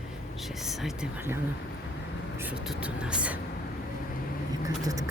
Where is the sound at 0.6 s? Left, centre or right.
Centre.